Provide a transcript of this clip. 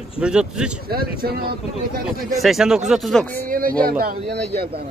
133 89 39. Yana geldi, yana geldi.